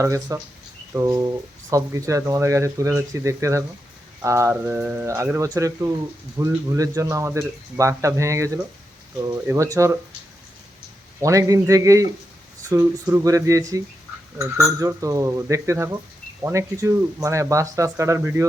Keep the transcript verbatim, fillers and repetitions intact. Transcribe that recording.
তারকেশ্বর। তো সব কিছু তোমাদের কাছে তুলে ধরছি, দেখতে থাকো। আর আগের বছর একটু ভুল ভুলের জন্য আমাদের বাঁকটা ভেঙে গেছিলো, তো এবছর অনেক দিন থেকেই শুরু করে দিয়েছি তোড়জোড়। তো দেখতে থাকো, অনেক কিছু মানে বাঁশ টাস কাটার ভিডিও।